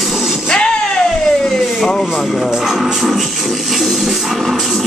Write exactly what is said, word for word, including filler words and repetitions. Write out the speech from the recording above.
Hey! Oh my God.